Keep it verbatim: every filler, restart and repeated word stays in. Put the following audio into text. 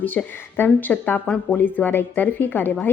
છે, તેમ છતાં પણ પોલીસ દ્વારા એકતરફી કાર્યવાહી.